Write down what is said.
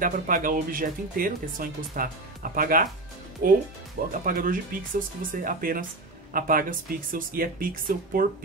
Dá para apagar o objeto inteiro, que é só encostar, apagar, ou apagador de pixels, que você apenas apaga os pixels e é pixel por